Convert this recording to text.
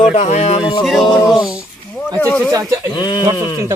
আচ্ছা, আচ্ছা, আচ্ছা, আচ্ছা, এই খরচ চিন্তা।